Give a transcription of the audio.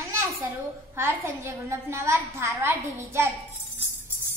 ನನ್ನ ಹೆಸರು ಹರ್ ಸಂಜಯ್ ಗುಂಡಪ್ಪನವರ್, ಧಾರವಾಡ ಡಿವಿಜನ್.